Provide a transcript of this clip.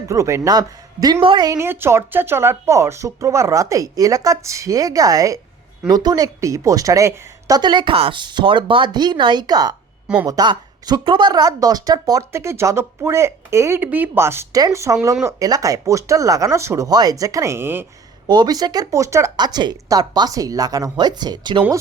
গ্রুপের নাম। দিনভর এই নিয়ে চর্চা চলার পর শুক্রবার রাতেই এলাকা ছেয়ে যায় নতুন একটি পোস্টারে। তাতে লেখা সর্বাধিনায়িকা মমতা। শুক্রবার রাত 10টার পর থেকে যাদবপুরে 8B bus stand সংলগ্ন এলাকায় পোস্টার লাগানো শুরু হয়, যেখানে অভিষেকের পোস্টার আছে তার পাশেই লাগানো হয়েছে তৃণমূল।